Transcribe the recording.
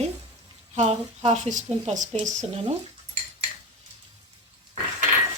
Half spoon పసుపు వేస్తున్నాను.